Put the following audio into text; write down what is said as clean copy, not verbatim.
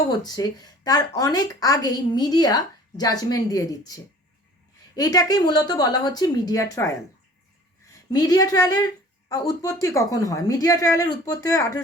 হচ্ছে তার অনেক আগেই মিডিয়া জাজমেন্ট দিয়ে দিচ্ছে। এইটাকেই মূলত বলা হচ্ছে media trial. Media ট্রায়ালের উৎপত্তি কখন হয়? মিডিয়া ট্রায়ালের উৎপত্তি হয়।